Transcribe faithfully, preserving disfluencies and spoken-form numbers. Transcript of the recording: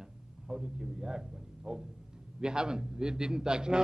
How did he react when you told him? We haven't, we didn't actually.